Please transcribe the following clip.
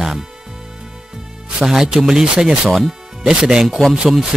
າມ. ສະຫາຍ ຈຸມມະລີ ໄຊຍະສອນ ໄດ້ສະແດງຄວາມຊົມເຊ